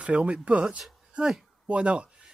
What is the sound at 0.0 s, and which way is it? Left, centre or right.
Speech, right.